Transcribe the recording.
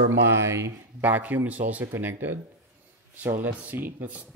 My vacuum is also connected. So let's see. Let's